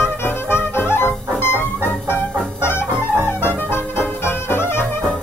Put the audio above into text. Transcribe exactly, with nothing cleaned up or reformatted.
(no speech)